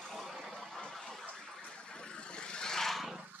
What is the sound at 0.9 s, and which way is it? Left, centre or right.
Bathtub, centre.